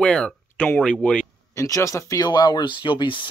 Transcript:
Where? Don't worry, Woody. In just a few hours, you'll be